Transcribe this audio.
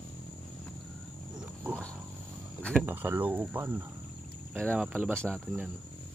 Ayun, nasa looban. Kaya mapalabas natin yan.